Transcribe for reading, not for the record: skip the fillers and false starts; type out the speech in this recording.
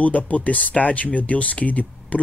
Toda potestade, meu Deus querido, e